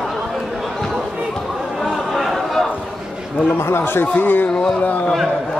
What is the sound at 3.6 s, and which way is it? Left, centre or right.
Speech, left.